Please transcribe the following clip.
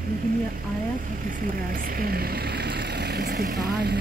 लेकिन ये आया था किसी रास्ते में, इसके बाद।